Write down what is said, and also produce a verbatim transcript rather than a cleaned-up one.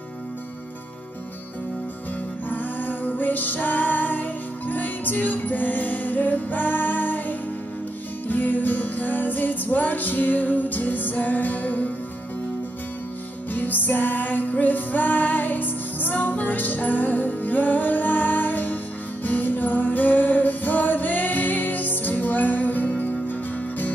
I wish I could do better by you, 'cause it's what you deserve. You sacrifice so much of your life in order for this to work.